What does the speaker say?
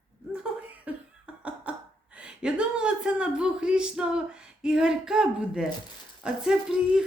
Ну, я думала, це на двохрічного Ігорька буде. А це приїхав.